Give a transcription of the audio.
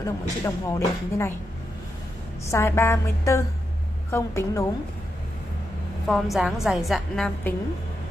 Được một chiếc đồng hồ đẹp như thế này. Size 34, không tính núm. Form dáng dày dặn nam tính.